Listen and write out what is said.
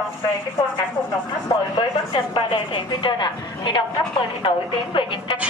Về cái quang cảnh vùng Đồng Tháp Mười với bức tranh 3D thì phía trên ạ. Thì Đồng Tháp Mười thì nổi tiếng về những cánh.